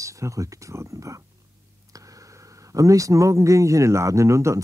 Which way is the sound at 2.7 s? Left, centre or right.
Right.